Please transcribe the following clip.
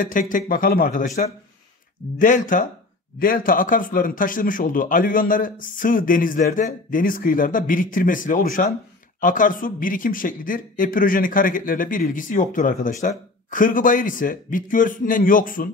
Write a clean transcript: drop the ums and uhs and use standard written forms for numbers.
Tek tek bakalım arkadaşlar. Delta akarsuların taşımış olduğu alüvyonları sığ denizlerde, deniz kıyılarında biriktirmesiyle oluşan akarsu birikim şeklidir. Epirojenik hareketlerle bir ilgisi yoktur arkadaşlar. Kırgıbayır ise bitki örtüsünden yoksun.